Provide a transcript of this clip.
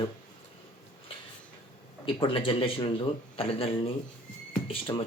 ఇప్పుడున్న జనరేషన్ నందు తల్లిదండ్రులని ఇష్టం.